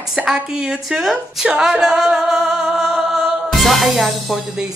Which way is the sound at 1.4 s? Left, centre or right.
Centre.